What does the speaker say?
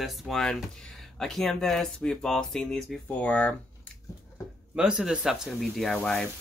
This one, a canvas. We've all seen these before. Most of this stuff's going to be DIY.